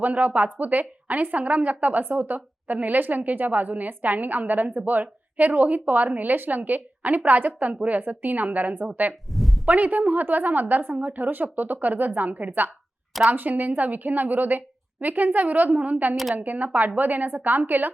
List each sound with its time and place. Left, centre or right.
0.0 s a woman's voice: right
9.3 s a sound: centre
9.6 s a woman's voice: right